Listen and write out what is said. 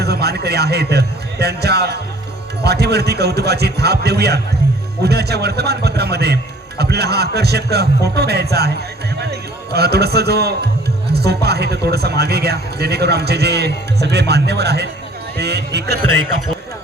जो मानकरी आहेत त्यांच्या पाठीवरती कौतुकाची थाप देऊयात. उद्याच्या वर्तमानपत्रामध्ये आपल्याला हा आकर्षक फोटो घ्यायचा आहे. थोडस जो सोपा आहे तो थोडस मागे घ्या, जेणेकरून आमचे जे सगळे मान्यवर आहेत ते एकत्र एका.